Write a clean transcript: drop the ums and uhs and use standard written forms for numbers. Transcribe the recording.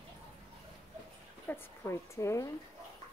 That's pretty.